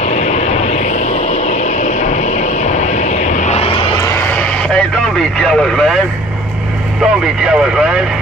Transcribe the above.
Hey, don't be jealous, man. Don't be jealous, man.